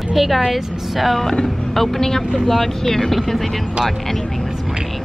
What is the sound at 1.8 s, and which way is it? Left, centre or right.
Speech, centre.